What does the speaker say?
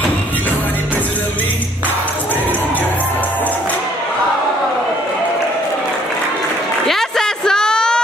Yes, Esso!